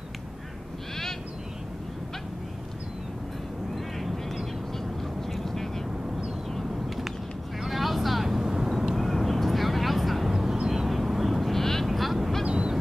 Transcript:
Stay on the outside. Stay on the outside.